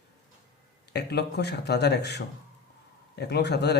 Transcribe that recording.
1,07,100, 1,07,000।